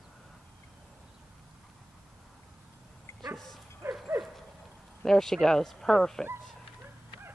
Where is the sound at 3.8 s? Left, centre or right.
Right.